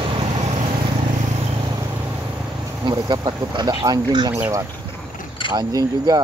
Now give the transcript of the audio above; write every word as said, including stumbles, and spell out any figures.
Mereka takut ada anjing yang lewat. Anjing juga.